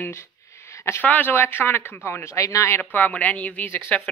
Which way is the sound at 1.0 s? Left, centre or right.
Left.